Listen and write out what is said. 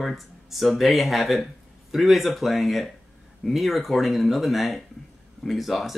So there you have it. 3 ways of playing it. Me recording in the middle of the night. I'm exhausted.